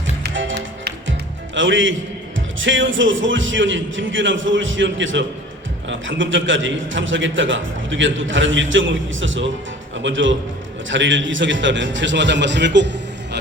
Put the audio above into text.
우리 최연소 서울시의원인 김규남 서울시의원께서 방금 전까지 참석했다가 부득이한 또 다른 일정이 있어서 먼저 자리를 이석했다는 죄송하다는 말씀을 꼭